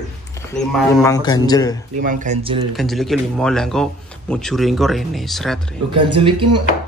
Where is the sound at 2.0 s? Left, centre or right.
Right.